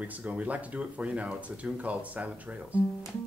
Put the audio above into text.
Weeks ago, and we'd like to do it for you now. It's a tune called Silent Trails.